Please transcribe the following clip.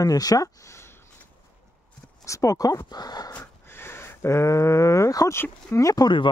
Się. Spoko. Choć nie porywa.